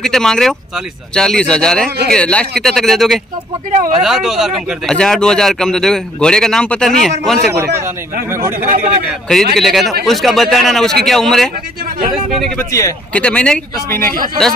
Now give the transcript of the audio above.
कितने मांग रहे हो? 40,000 है। लास्ट कितने तक दे दोगे? 1000-2000 कम कर देंगे। 1000-2000 कम दे दोगे। घोड़े का नाम पता नहीं है? कौन से घोड़े? पता नहीं, मैं घोड़ी खरीद के लेके आया। खरीद के लेके आया था। उसका बताना ना, उसकी क्या उम्र है? 10 महीने की बच्ची है। कितने महीने की? 10 महीने की। 10।